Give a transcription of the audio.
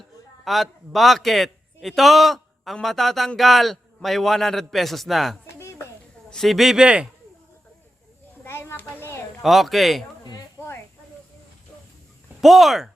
At bakit? Ito, ang matatanggal, may 100 pesos na. Si Bibe. Si Bibe. Dahil makulit. Okay. 4. 4.